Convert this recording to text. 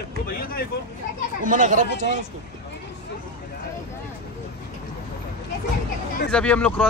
वो मना करा, पूछा उसको। अभी हम लोग क्रॉस।